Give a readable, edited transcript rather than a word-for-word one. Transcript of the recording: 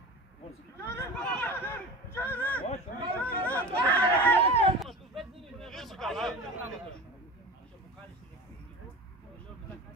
Όχι, όχι.